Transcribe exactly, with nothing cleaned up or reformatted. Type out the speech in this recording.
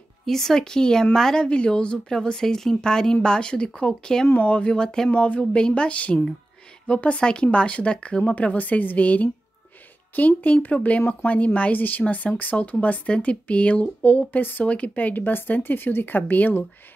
Isso aqui é maravilhoso para vocês limparem embaixo de qualquer móvel, até móvel bem baixinho. Vou passar aqui embaixo da cama para vocês verem. Quem tem problema com animais de estimação que soltam bastante pelo ou pessoa que perde bastante fio de cabelo,